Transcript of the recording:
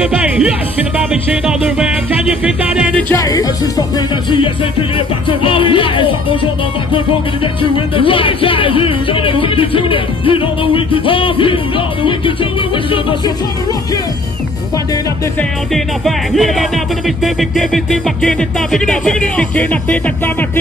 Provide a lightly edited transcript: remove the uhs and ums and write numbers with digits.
Yes. Feel the vibration all around. Can you feel that energy? MC stopping, MCS ain't kicking it back to back. Oh, yeah. It's on the microphone, gonna get you in the right time. You know that we can do it. You know that we can do it. You know that we can do it. We're the best time to rock it. Winding up the sound in effect. Yeah. What about now? But the moving, everything back in the time. Kicking up the time.